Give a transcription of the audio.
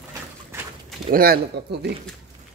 Nga, ano ka tubig.